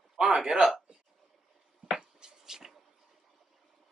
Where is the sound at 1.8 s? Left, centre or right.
Centre.